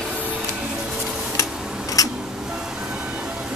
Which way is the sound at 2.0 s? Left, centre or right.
Left.